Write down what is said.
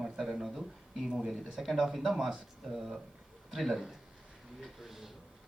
ಮಾಡ್ತಾರೆ ಅನ್ನೋದು ಈ ಮೂವಿಯಲ್ಲಿದೆ. ಸೆಕೆಂಡ್ ಹಾಫಿಂದ ಮಾಸ್ ಥ್ರಿಲ್ಲರ್ ಇದೆ.